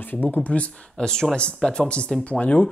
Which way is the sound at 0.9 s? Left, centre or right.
Centre.